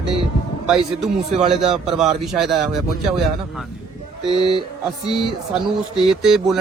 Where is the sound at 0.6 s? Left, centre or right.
Centre.